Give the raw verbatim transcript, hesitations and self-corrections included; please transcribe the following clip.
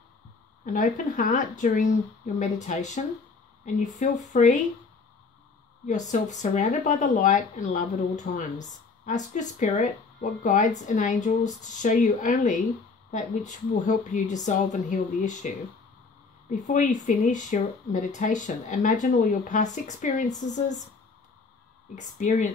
An open heart during your meditation, and you feel free yourself surrounded by the light and love at all times. Ask your spirit what guides and angels to show you only that which will help you dissolve and heal the issue. Before you finish your meditation, imagine all your past experiences, experiences.